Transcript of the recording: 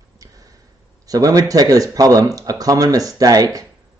So when we tackle this problem, a common mistake